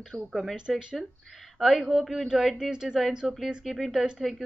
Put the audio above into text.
through comment section. I hope you enjoyed these designs, so please keep in touch. Thank you.